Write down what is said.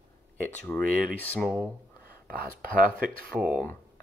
It's really small, but has perfect form.